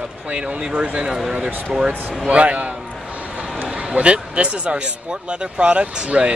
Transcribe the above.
A plain only version? Are there other sports? Right. This is our sport leather product. Right.